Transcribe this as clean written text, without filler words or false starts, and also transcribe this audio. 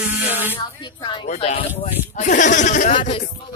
And I'll keep trying until I get a boy. That is full.